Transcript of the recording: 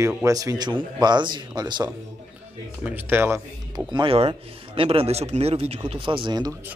O S21 base, olha só, tamanho de tela um pouco maior. Lembrando, esse é o primeiro vídeo que eu tô fazendo.